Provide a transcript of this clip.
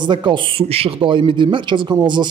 Qaz, su, işıq daimidir. Mərkəzi kanalizasiya.